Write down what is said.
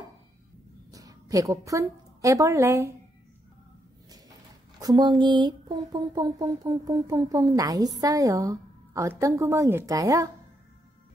배고픈 애벌레. 구멍이 퐁퐁퐁퐁퐁퐁퐁퐁 나 있어요. 어떤 구멍일까요?